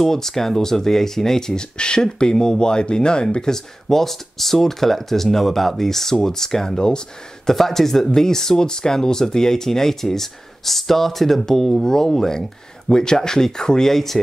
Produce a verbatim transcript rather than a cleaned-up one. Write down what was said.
Sword scandals of the eighteen eighties should be more widely known, because whilst sword collectors know about these sword scandals, the fact is that these sword scandals of the eighteen eighties started a ball rolling which actually created